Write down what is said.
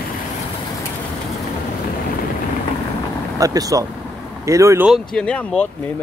Aí, pessoal, ele olhou, não tinha nem a moto mesmo.